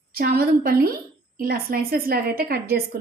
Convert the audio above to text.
చామదుంపల్ని ఇలా స్లైసెస్ లాగా అయితే కట్ చేసుకున్నాను.